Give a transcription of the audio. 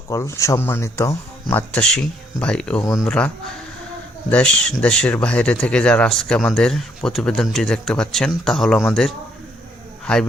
সকল সম্মানিত মাছ চাষি ভাই ও বন্ধুরা, দেশের বাইরে থেকে যারা আজকে আমাদের প্রতিবেদনটি দেখতে পাচ্ছেন, তা হলো আমাদের হাইব্রিড।